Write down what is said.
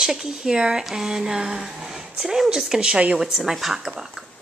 Chickie here, and today I'm just going to show you what's in my pocketbook.